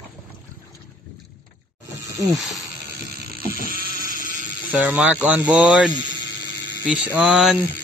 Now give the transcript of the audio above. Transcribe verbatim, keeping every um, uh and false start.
Oof. Sir Mark on board. Fish on.